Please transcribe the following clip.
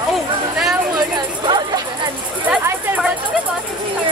That one has I said, what the fuck is here?